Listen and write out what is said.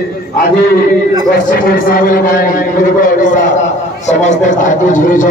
ଆଜି ପଶ୍ଚିମ ଓଡ଼ିଶା ବୋଲେ ନାଇଁ, ପୂର୍ବ ଓଡ଼ିଶା ସମସ୍ତେ ତାହାକୁ ଝୁରୁଛନ୍।